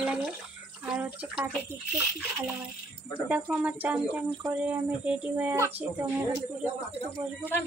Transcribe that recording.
লাগে, আর হচ্ছে কাজের দিক দিয়ে খুব ভালো হয়। তো দেখো আমার চান টান করে আমি রেডি হয়ে আছি। তো আমি এখন পুজো করতে বসবো।